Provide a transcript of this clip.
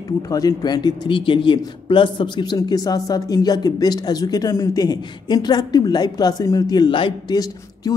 2023 के लिए। Plus subscription के साथ साथ इंडिया के बेस्ट एजुकेटर मिलते हैं, interactive live classes मिलती है, लाइव टेस्ट।